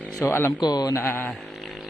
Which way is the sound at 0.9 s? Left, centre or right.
Left.